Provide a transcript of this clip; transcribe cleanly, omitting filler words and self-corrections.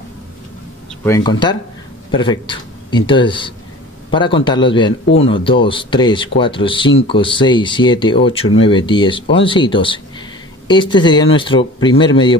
¿Se pueden contar? Perfecto. Entonces, para contarlos, vean, 1, 2, 3, 4, 5, 6, 7, 8, 9, 10, 11 y 12. Este sería nuestro primer medio.